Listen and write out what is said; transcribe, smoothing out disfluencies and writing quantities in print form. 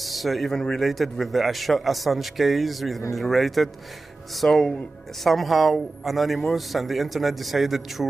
Even related with the Assange case, even related. So somehow Anonymous and the internet decided to